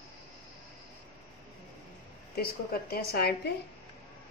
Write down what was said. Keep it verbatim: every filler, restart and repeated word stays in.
तो इसको करते हैं साइड पे।